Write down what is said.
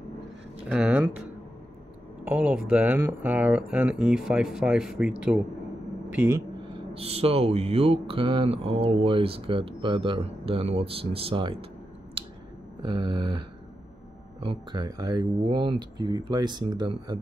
And all of them are NE5532P, so you can always get better than what's inside. Okay, I won't be replacing them at